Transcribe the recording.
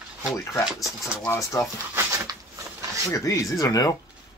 Holy crap, this looks like a lot of stuff. Look at these. These are new.